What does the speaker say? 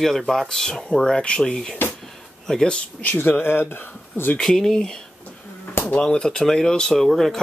The other box, we're actually, I guess she's going to add zucchini along with a tomato, so we're going to